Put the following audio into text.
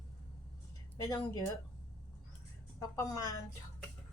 ไม่ต้องเยอะ สักประมาณ